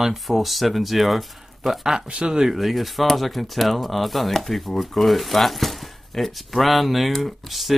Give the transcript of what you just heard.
9470, but absolutely, as far as I can tell, I don't think people would glue it back. It's brand new,